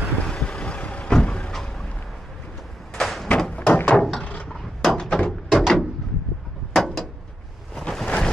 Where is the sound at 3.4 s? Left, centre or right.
Centre.